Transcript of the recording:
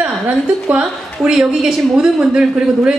라는 뜻과 우리 여기 계신 모든 분들 그리고 노래.